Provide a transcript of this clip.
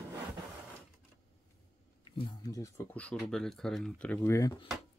Da, am desfăcut șurubele care nu trebuie.